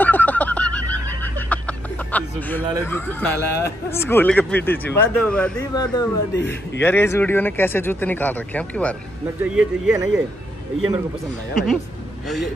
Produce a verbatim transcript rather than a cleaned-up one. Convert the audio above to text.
School वाले जूते उठा। स्कूल के पीटी। बदो बदी बदो बदी। यार ये ज़ूडियो ने कैसे जूते निकाल रखे हैं आपकी बार। मैं जो ये ये है ना, ये ये मेरे को पसंद आया भाई। ये।